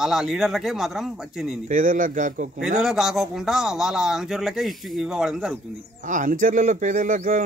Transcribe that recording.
అలా లీడర్లకే మాత్రం చెందింది. పేదలకు కాకోకుండా వాళ్ళ అనుచరులకే ఇవ్వడం జరుగుతుంది. ఆ అనుచరులలో పేదలకు.